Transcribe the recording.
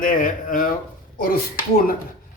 ஒரு ஸ்பூன்.